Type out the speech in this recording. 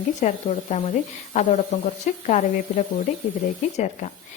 ചേർത്ത് കൊടുത്താൽ മതി. അതോടൊപ്പം കുറച്ച് കറിവേപ്പില കൂടി ഇതിലേക്ക് ചേർക്കാം.